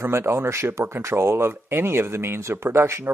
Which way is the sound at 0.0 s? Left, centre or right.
Right.